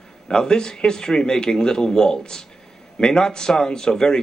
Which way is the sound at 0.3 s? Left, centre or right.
Centre.